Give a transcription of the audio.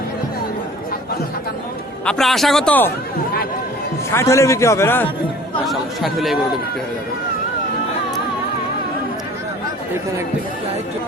আপনার আশা কত? 60 হলে বিক্রি হবে না? মাশাআল্লাহ, 60 হলে এই গরুটা বিক্রি হয়ে যাবে। এখানে একটা।